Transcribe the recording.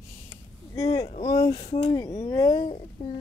Det var.